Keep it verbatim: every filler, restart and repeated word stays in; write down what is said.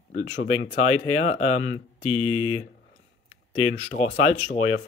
Schon wegen Zeit her, ähm, die, den Stroh, Salzstreuer.